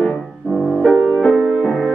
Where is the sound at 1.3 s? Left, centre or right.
Centre.